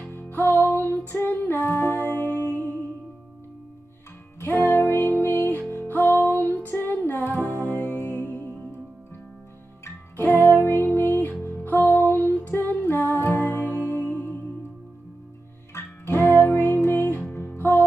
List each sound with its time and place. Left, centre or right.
0.1 s music: left
0.8 s female singing: left
1.9 s music: left
4.4 s music: left
10.1 s music: left
15.7 s music: left
16.3 s music: left